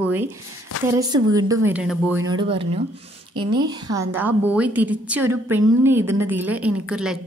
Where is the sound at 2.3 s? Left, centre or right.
Centre.